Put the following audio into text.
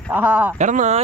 എടാ.